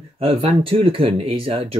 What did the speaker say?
Van Tulleken is